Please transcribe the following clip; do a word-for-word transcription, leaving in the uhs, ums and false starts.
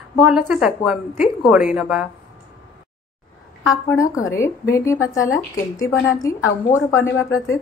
ଭଲସେ ତାକୁ ଏମିତି ଗୋଳେଇ ନେବା। ଆପଣ ଘରେ ଭେଣ୍ଡି ମସଲା କେମିତି ବନାନ୍ତି ଆଉ ମୋର ବନେଇବା ପ୍ରୋସେସ୍।